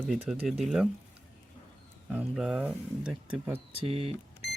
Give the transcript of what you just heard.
ভিতর দিয়ে দিলাম। আমরা দেখতে পাচ্ছি।